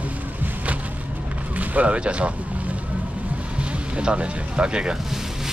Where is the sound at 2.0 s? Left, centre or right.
Right.